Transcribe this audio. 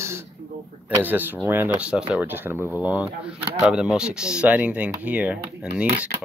There's just random stuff that we're just going to move along. Probably the most exciting thing here in these cards.